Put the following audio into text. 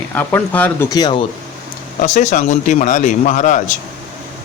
आपण फार दुःखी आहोत, असे सांगून ती म्हणाली, महाराज.